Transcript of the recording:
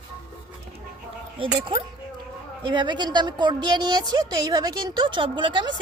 এই দেখুন, এইভাবে কিন্তু আমি কোট দিয়ে নিয়েছি। তো এইভাবে কিন্তু চপগুলোকে আমি